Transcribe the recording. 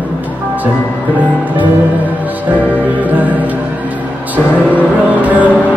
จะเกรงกลัวฉันใด ใจเรานั้น